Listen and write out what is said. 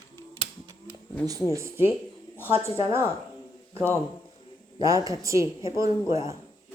무슨 뉴스지? 화제잖아. 그럼 나랑 같이 해보는 거야.